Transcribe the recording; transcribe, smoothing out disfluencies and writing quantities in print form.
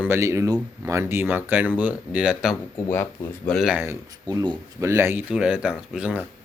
Balik dulu, mandi, makan apa. Dia datang pukul berapa? 11, 10, 11 gitu dah datang, 10.30.